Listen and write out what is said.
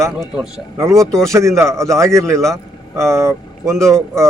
40 ವರ್ಷದಿಂದ ಅದು ಆಗಿರಲಿಲ್ಲ. ಒಂದು.